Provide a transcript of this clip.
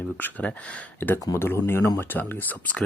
ವೀಕ್ಷಕರೇ, ಇದಕ್ಕೆ ಮೊದಲು ನೀವು ನಮ್ಮ ಚಾನಲ್ಗೆ ಸಬ್ಸ್ಕ್ರೈಬ್.